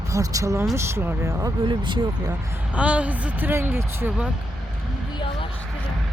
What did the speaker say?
Parçalamışlar ya. Böyle bir şey yok ya. Aa, hızlı tren geçiyor bak. Bu yavaş tren.